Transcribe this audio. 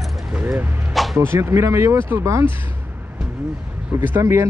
200. Mira, me llevo estos Vans porque están bien.